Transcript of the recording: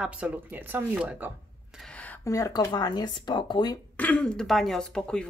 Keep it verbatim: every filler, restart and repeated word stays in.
Absolutnie, co miłego. Umiarkowanie, spokój, dbanie o spokój.